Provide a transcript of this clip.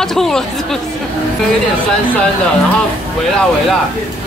吐了是不是？就有点酸酸的，然后微辣微辣。